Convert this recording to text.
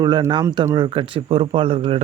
உள்ள நாம் தமிழர் கட்சி பொறுப்பாளர்களிடம்.